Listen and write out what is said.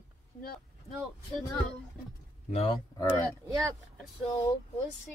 No, no, that's it. No? All right. Yep. So we'll see.